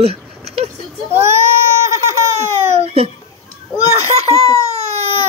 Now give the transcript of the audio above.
Wow! Wow!